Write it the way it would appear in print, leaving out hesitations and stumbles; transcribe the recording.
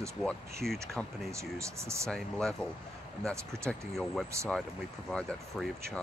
Is what huge companies use. It's the same level, and that's protecting your website, and we provide that free of charge.